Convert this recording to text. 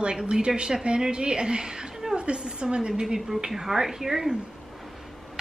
Like leadership energy, and I don't know if this is someone that maybe broke your heart here.